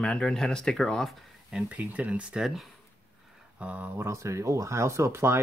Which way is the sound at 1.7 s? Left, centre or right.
Centre.